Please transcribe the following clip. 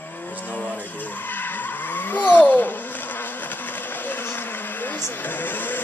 There's no water here. Whoa! That is crazy.